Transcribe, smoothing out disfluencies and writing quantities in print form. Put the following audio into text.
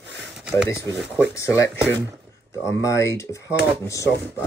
So this was a quick selection that I made of hard and soft.